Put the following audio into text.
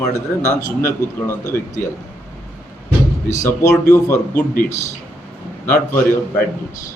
ಮಾಡಿದರೆ ನಾನು ಸುಮ್ಮನೆ ಕೂತ್ಕೊಳ್ಳೋಂಥ ವ್ಯಕ್ತಿ ಅಲ್ಲ. We support you for good deeds, not for your bad deeds.